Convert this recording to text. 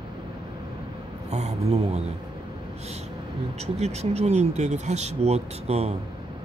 아, 못 넘어가네. 초기 충전인데도 45W가.